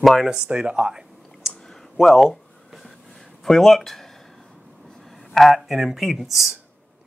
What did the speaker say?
Minus theta I. Well, if we looked at an impedance,